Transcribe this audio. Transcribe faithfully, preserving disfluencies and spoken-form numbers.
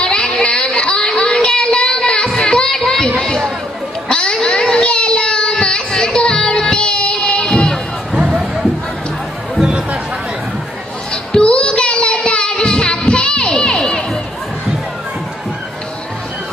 নাম অন গেল মাছ ধরতে, অন গেল মাছ ধরতে, টু গেল তার সাথে।